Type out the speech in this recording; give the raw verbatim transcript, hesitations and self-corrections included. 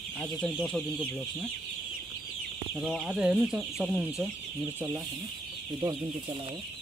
आज चाहिँ दसौँ दिनको भ्लग्समा। र आज हेर्नु सक्नुहुन्छ मेरो चल्ला हैन, यो दस दिनको चल्ला हो।